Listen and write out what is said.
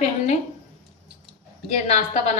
पे हमने ये नाश्ता बना।